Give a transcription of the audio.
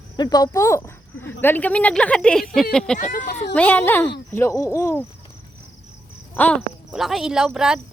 Nagpaupo. Galing kami naglakad eh. Maya na. Hello, oo. Ah, wala kay ilaw, Brad.